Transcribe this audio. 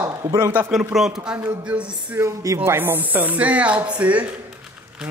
O branco tá ficando pronto. Ai, meu Deus do céu. E vai montando. 100 real pra você.